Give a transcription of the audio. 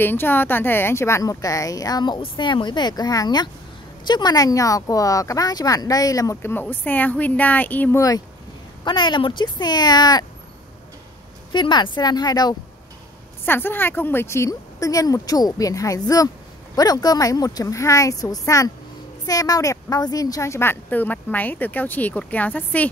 Đến cho toàn thể anh chị bạn một cái mẫu xe mới về cửa hàng nhé. Trước màn ảnh nhỏ của các bác anh chị bạn, đây là một cái mẫu xe Hyundai i10. Con này là một chiếc xe phiên bản sedan hai đầu, sản xuất 2019, tư nhân một chủ, biển Hải Dương, với động cơ máy 1.2 số sàn. Xe bao đẹp, bao zin cho anh chị bạn, từ mặt máy, từ keo chỉ, cột keo, sắt xi.